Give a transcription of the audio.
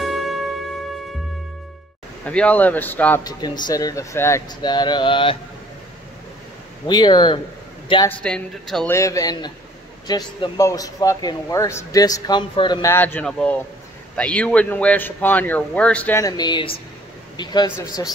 Have y'all ever stopped to consider the fact that we are destined to live in just the most fucking worst discomfort imaginable that you wouldn't wish upon your worst enemies because of